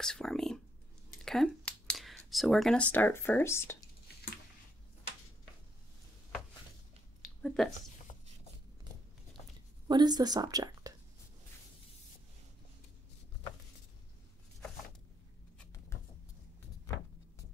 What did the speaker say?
For me. Okay? So we're going to start first with this. What is this object?